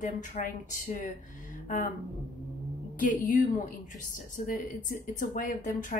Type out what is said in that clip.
Them trying to get you more interested. So that it's a way of them trying.